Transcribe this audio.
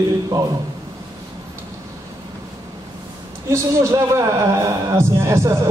David Paulides. Isso nos leva assim,